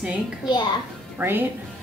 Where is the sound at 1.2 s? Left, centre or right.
Right.